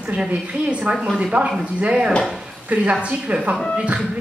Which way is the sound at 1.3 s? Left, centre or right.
Right.